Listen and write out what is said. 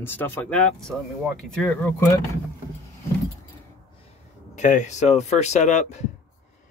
And stuff like that. So let me walk you through it real quick. Okay, so the first setup.